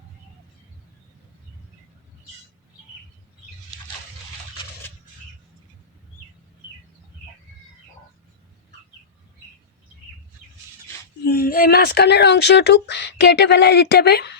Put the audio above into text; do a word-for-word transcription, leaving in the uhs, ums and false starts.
এই মাঝখানের অংশটুক কেটে ফেলাই দিতে হবে।